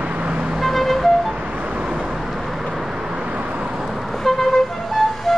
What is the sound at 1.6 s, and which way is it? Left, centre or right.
Vehicle, right.